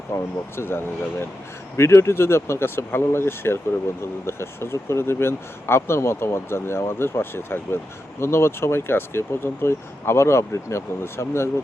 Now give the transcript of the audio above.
Comment বক্সে জানিয়ে যাবেন। ভিডিওটি যদি আপনার কাছে ভালো লাগে, শেয়ার করে বন্ধুদের দেখার সুযোগ করে দেবেন। আপনার মতামত জানিয়ে আমাদের পাশে থাকবেন। ধন্যবাদ সবাইকে। আজকে এ পর্যন্তই। আবারও আপডেট নিয়ে আপনাদের সামনে আসবো।